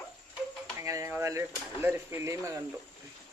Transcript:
അങ്ങനെ ഞങ്ങൾ നല്ലൊരു ഫിലിം കണ്ടു.